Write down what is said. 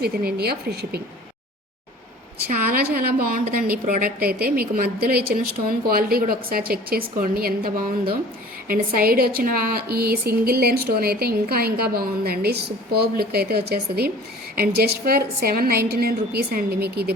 Within India free shipping. చాలా చాలా బాగుంటుందండి ఈ ప్రోడక్ట్ అయితే. మీకు మధ్యలో ఇచ్చిన స్టోన్ క్వాలిటీ కూడా ఒకసారి చెక్ చేసుకోండి ఎంత బాగుందో. అండ్ సైడ్ వచ్చిన ఈ single line stone అయితే ఇంకా ఇంకా బాగుందండి. సూపర్బ్ లుక్ అయితే వచ్చేస్తుంది. And just for ₹799 అండి మీకు ఇది.